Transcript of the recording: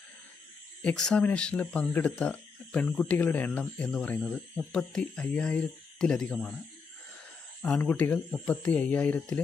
എക്സാമിനേഷനിൽ പങ്കെടുത്ത പെൺകുട്ടികളുടെ എണ്ണം എന്ന് പറയുന്നത് 35,000-ത്തിലധികമാണ്. ആൺകുട്ടികൾ 35,000-ത്തിൽ.